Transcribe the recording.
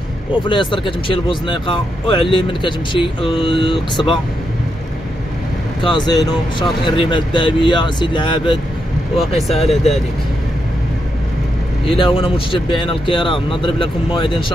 وفي اليسار كتمشي لبوزنيقه، وعلى اليمين كتمشي القصبة، كازينو، شاطئ الرمال الذهبية، سيد العابد، وقيس على ذلك. إلى هنا متتبعينا الكرام نضرب لكم موعد ان شاء.